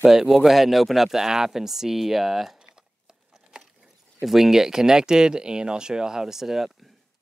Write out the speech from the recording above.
But we'll go ahead and open up the app and see if we can get connected, and I'll show y'all how to set it up.